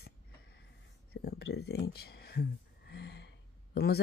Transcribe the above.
Esse é um presente. Vamos.